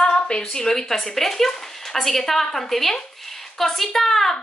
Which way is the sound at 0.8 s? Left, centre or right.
Centre.